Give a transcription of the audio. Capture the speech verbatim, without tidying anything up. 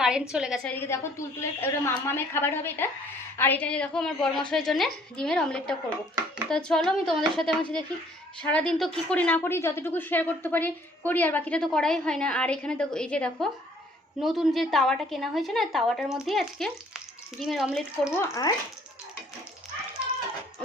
Current চলে গেছে। আর এদিকে দেখো তুলতুলের ওটা মাম্মামের খাবার হবে এটা, আর এটা যে দেখো আমার বরমশাইয়ের জন্য ডিমের অমলেটটা করবো। তো চলো আমি তোমাদের সাথে আমার দেখি সারাদিন তো কী করি না করি, যতটুকু শেয়ার করতে পারি করি, আর বাকিটা তো করাই হয় না। আর এখানে দেখো, এই যে দেখো নতুন যে তাওয়াটা কেনা হয়েছে না, তাওয়াটার মধ্যেই আজকে ডিমের অমলেট করব। আর।